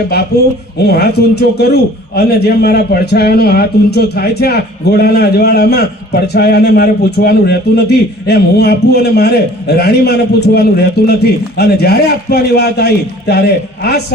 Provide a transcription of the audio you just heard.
બાપુ, હું હાથ ઊંચો કરું અને જેમ મારા પડછાયાનો હાથ ઊંચો થાય છે આ ઘોડાના અજવાળામાં, પડછાયાને મારે પૂછવાનું રહેતું નથી, એમ હું આપું અને મારે રાણીમાને પૂછવાનું રહેતું નથી. અને જ્યારે આપવાની વાત આવી ત્યારે આ.